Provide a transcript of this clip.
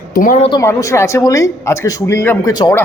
তোমার মতো মানুষরা আছে বলেই আজকে সুনীলরা মুখে চওড়া।